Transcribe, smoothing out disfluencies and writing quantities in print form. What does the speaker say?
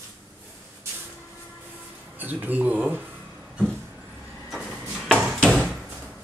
अझ ढुङ्गो हो।